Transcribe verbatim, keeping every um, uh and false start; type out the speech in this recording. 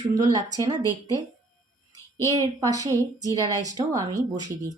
সুন্দর লাগছে না দেখতে? এর পাশে জিরা রাইসটাও আমি বসিয়ে দিই।